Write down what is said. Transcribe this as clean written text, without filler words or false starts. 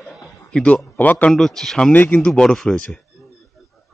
কিন্তু অবাক কাণ্ড হচ্ছে সামনেই কিন্তু বরফ রয়েছে।